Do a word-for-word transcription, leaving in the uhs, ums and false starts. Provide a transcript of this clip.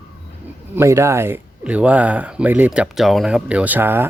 ไม่ได้หรือว่าไม่รีบจับจองนะครับ เดี๋ยวช้า